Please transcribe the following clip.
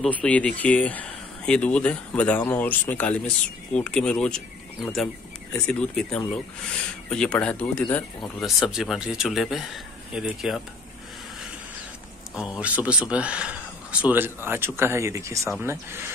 दोस्तों ये देखिए, ये दूध है बादाम और उसमें काली मिर्च कूट के मैं रोज़ मतलब ऐसे दूध पीते हैं हम लोग। और ये पड़ा है दूध इधर, और उधर सब्जी बन रही है चूल्हे पे, ये देखिए आप। और सुबह सुबह सूरज आ चुका है, ये देखिए सामने।